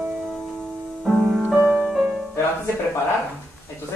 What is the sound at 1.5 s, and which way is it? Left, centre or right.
Music, right.